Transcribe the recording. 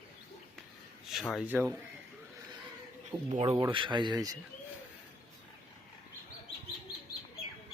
সাইজও খুব বড় বড় সাইজ হয়েছে।